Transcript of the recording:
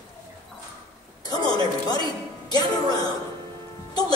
Come on, everybody, gather round. Don't let